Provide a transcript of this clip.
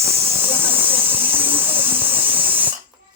ఇలా కలిపేసుకుని.